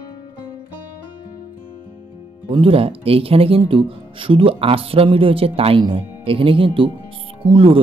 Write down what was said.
বন্ধুরা, এইখানে কিন্তু শুধু আশ্রমই রয়েছে তাই নয়, এখানে কিন্তু স্কুলও।